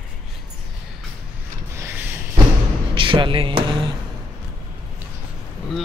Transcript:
चलें।